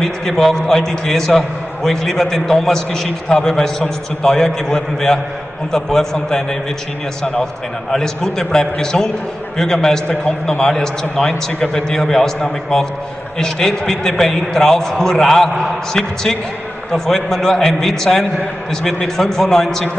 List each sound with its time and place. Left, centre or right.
0.0 s a man's voice: centre
7.9 s a man's voice: centre